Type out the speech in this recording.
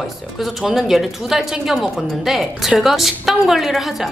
있어요. 그래서 저는 얘를 2달 챙겨 먹었는데 제가 식단 관리를 하지